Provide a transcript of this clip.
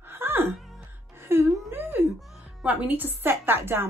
Huh, who knew? Right, we need to set that down.